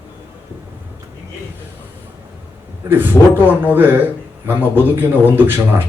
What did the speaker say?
ನೋಡಿ, ಫೋಟೋ ಅನ್ನೋದೇ ನಮ್ಮ ಬದುಕಿನ ಒಂದು ಕ್ಷಣ ಅಷ್ಟೇ.